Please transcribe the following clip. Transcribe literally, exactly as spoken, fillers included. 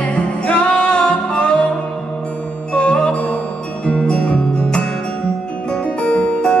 No. Oh.